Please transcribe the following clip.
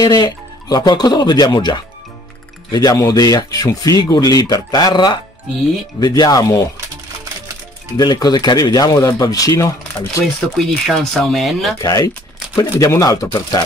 Allora, qualcosa lo vediamo già. Vediamo dei action figure lì per terra. Sì. Vediamo delle cose carine, vediamo da vicino. Questo qui di Chainsaw Man. Ok. Poi ne vediamo un altro per terra.